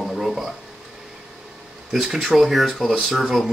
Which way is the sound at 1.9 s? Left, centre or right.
Centre.